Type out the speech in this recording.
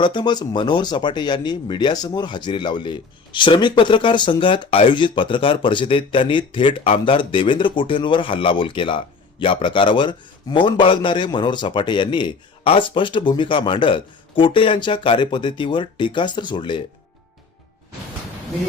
प्रथमच मनोहर सपाटे यांनी मीडियासमोर हजेरी लावली. श्रमिक पत्रकार संघात आयोजित पत्रकार परिषदेत त्यांनी थेट आमदार देवेंद्र कोठेंवर हल्लाबोल केला. या प्रकारावर मौन बाळगणारे मनोहर सपाटे यांनी आज स्पष्ट भूमिका मांडत कोटे यांच्या कार्यपद्धतीवर टीकास्त्र सोडले. मी.